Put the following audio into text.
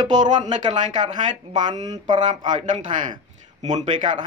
ពលរដ្ឋនៅកន្លែងកើតហេតុបានប្រាប់ឲ្យដឹងថា មុនពេលកើត